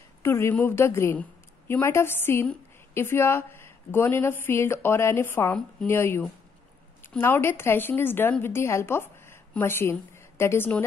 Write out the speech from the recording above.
to remove the grain. You might have seen if you are gone in a field or any farm near you. Nowadays threshing is done with the help of machine that is known